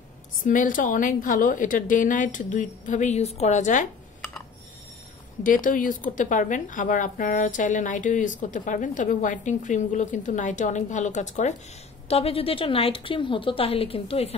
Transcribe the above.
স্মেলটা অনেক ভালো। এটা ডে নাইট দুইভাবে ইউজ করা যায়, ডেতেও ইউজ করতে পারবেন, আবার আপনারা চাইলে নাইটেও ইউজ করতে পারবেন। তবে হোয়াইটনিং ক্রিমগুলো কিন্তু নাইটে অনেক ভালো কাজ করে। তবে যদি এটা নাইট ক্রিম হতো তাহলে কিন্তু এখানে